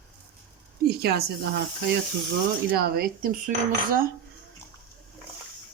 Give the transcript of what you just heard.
Bir kase daha kaya tuzu ilave ettim suyumuza.